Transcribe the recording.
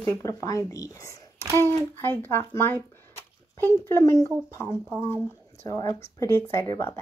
Able to find these, and I got my pink flamingo pom-pom, so I was pretty excited about that.